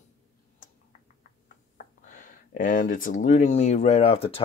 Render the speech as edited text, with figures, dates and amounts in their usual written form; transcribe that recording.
And it's eluding me right off the top.